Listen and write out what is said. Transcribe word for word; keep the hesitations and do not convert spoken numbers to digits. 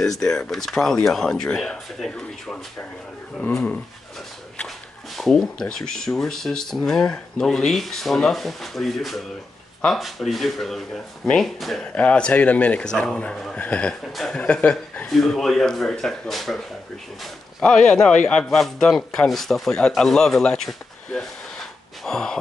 Is there, but it's probably a hundred. Yeah, I think each one's carrying a hundred, but Mm-hmm. not necessarily. Cool. There's your sewer system there. No leaks, no nothing. What do you do for a living? Huh? What do you do for a living? Can I? Me? Yeah. I'll tell you in a minute because I don't want to. You, well, you have a very technical approach. I appreciate that. Oh yeah, no, I, I've I've done kind of stuff like I, I love electric. Yeah.